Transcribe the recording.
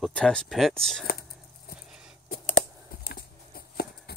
Test pits.